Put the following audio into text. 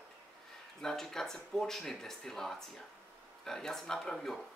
Znači, kad se počne destilacija, ja sam napravio